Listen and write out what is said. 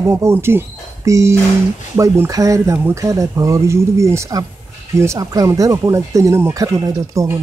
បងប្អូនជិះពី3 4ខែឬ6ខែដែលប្រើវាយូរទៅវាស្អាប់ខ្លាំងមែនទែនបងប្អូនអាចទិញនឹងមកខាត់ខ្លួនឯងដោយផ្ទាល់។